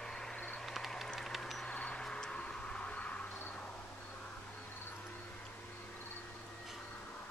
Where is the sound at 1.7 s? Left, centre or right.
Centre.